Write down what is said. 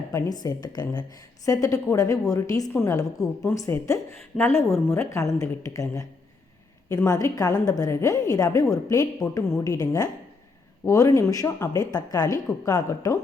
பண்ணி சேர்த்துக்கங்க. சேர்த்துட்டு கூடவே 1 டீஸ்பூன் அளவுக்கு உப்பும் சேர்த்து நல்லா ஒரு முறை கலந்து விட்டுக்கங்க. இது மாதிரி கலந்த பிறகு இதை அப்படியே ஒரு பிளேட் போட்டு மூடிடுங்க. ஒரு நிமிஷம் அப்படியே தக்காளி குக் ஆகட்டும்.